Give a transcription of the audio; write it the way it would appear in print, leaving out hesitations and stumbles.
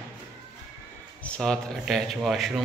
साथ attach washroom.